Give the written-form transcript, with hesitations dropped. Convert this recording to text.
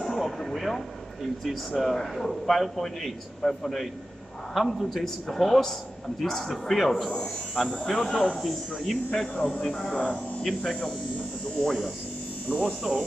Of the wheel is this 5.8, 5.8. Come to this is the hose, and this is the filter, and the filter of this impact of the oils, and also.